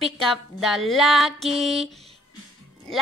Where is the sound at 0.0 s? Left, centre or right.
Centre.